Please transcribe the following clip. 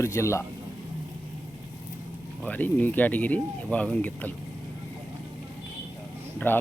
జిల్లా వారి new category విభాగం గిత్తలు. డ్రాలో.